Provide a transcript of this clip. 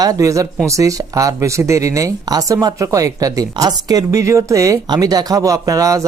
2025 আর বেশি দেরি নেই, আছে মাত্র কয়েকটা দিন। আজকের ভিডিওতে আমি দেখাবো আপনারা।